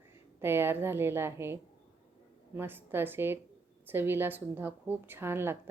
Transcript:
तयार झालेला आहे. मस्त असे चवीलासुद्धा खूप छान लागतात.